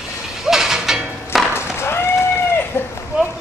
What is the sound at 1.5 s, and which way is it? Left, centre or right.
Cat, left.